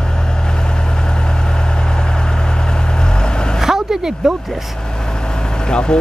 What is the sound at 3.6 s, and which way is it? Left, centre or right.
Vehicle, centre.